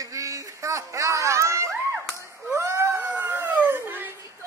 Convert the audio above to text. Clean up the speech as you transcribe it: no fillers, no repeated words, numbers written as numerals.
Baby.